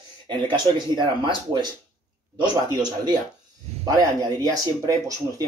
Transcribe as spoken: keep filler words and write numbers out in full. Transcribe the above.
En el caso de que se necesitaran más, pues dos batidos al día, ¿vale? Añadiría siempre pues unos diez.